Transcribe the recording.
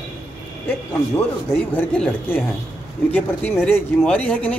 एक कमज़ोर और गरीब घर के लड़के हैं, इनके प्रति मेरे जिम्मेवारी है कि नहीं।